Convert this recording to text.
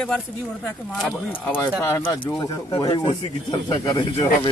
वर्ष भी उर्वरक की मांग हुई। अब ऐसा है ना, जो वही उसी की चर्चा करें जो।